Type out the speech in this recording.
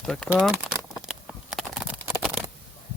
Така.